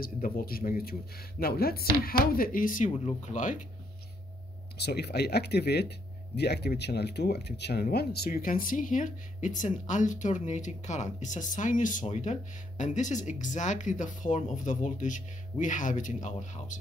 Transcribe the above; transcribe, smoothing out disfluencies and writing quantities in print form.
The voltage magnitude. Now let's see how the AC would look like. So if I activate, deactivate channel 2, activate channel 1, so you can see here it's an alternating current, it's a sinusoidal, and this is exactly the form of the voltage we have it in our houses.